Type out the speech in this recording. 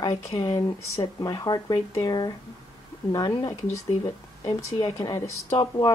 I can set my heart rate there, none. I can just leave it empty. I can add a stopwatch.